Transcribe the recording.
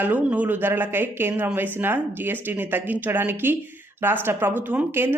నూలు ధరలకై కేంద్రం వేసిన జీఎస్టీని తగ్గించడానికి రాష్ట్ర ప్రభుత్వం కేంద్ర.